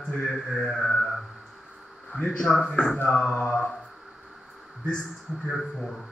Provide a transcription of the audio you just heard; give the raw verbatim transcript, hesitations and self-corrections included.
Uh, nature is the best cooker for.